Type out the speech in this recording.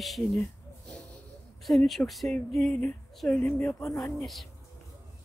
İşini, seni çok sevdiğini söylemiyor bana annesi.